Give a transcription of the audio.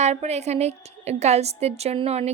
তারপরে এখানে গার্লসদের জন্য অনেক।